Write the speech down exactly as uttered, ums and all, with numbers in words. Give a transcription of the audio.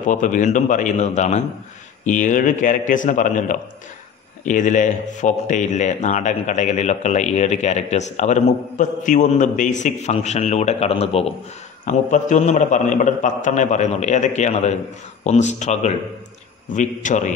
Pop വീണ്ടും പറയുന്നത് എന്താണ്? ഈ ഏഴ് ക്യാരക്ടേഴ്സിനെ പറഞ്ഞല്ലോ, ഏതിലെ ഫോക്ക് ടെയിലിലെ നാടൻ കഥകളിലൊക്കെ ഉള്ള ഏഴ് ക്യാരക്ടേഴ്സ്, അവർ മുപ്പത്തിയൊന്ന് ബേസിക് ഫങ്ഷനിലൂടെ കടന്നു പോകും. ആ മുപ്പത്തിയൊന്ന് ഇവിടെ പറഞ്ഞു, ഇവിടെ പത്തെണ്ണേ പറയുന്നുള്ളൂ. ഏതൊക്കെയാണത്? ഒന്ന് സ്ട്രഗിൾ, വിക്ടറി.